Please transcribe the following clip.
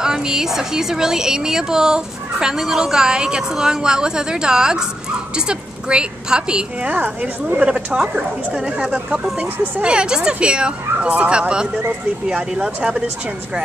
On me, so he's a really amiable, friendly little guy, gets along well with other dogs. Just a great puppy. Yeah, he's a little bit of a talker. He's going to have a couple things to say. Yeah, just a few. Just a couple. The little sleepy-eyed. He loves having his chin scratched.